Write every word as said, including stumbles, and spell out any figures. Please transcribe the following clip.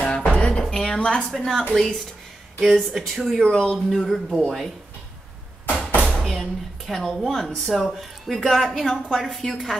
Adopted. And last but not least is a two-year-old neutered boy in kennel one. So we've got, you know, quite a few cats.